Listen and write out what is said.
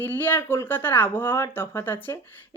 দিল্লি আর কলকাতার আবহাওয়ার তফাৎ আছে।